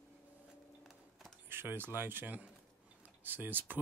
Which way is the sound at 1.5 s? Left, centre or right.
Right.